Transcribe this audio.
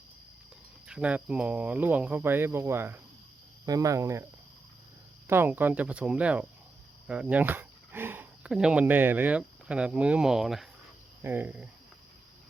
ขนาดหมอล่วงเข้าไปบอกว่า แม่มั่งเนี่ย ต้องก่อนจะผสมแล้ว ก็ยัง มันแน่เลยครับ ขนาดมือหมอนะ เออ